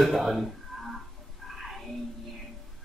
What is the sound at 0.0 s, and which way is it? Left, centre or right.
Speech, centre.